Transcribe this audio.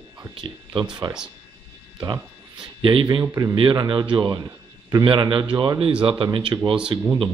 aqui, tanto faz, tá? E aí vem o primeiro anel de óleo. O primeiro anel de óleo é exatamente igual ao segundo.